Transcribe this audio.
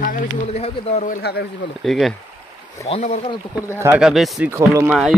खाकाबेसी खोलो देखाऊ कि the royal खाकाबेसी खोलो। ठीक है। भन्नु पर्छ त खोलो देखा। खाकाबेसी खोलोमा।